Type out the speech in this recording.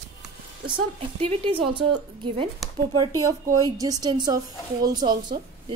Some activities also given, property of coexistence of poles also.